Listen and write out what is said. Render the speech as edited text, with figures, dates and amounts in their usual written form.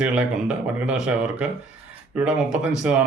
കൊണ്ട് വൻകിട നിക്ഷേപകർക്ക് ഇവിടെ 35%